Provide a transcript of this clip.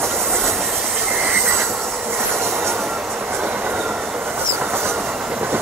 (no speech)